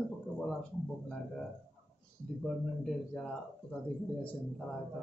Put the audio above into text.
পক্ষে বলা সম্ভব না, এটা ডিপার্টমেন্টের যারা পদাধিকারী আছেন তারা এটা।